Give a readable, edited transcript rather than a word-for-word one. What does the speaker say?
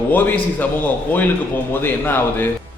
OBC சமூகம் கோயிலுக்கு போகும்போது என்ன ஆகுது?